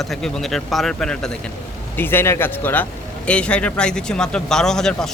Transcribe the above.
থাকবে এবং এটার পাড়ের প্যানেলটা দেখেন, ডিজাইনের কাজ করা। এই শাড়িটার প্রাইস দিচ্ছি মাত্র 12,500।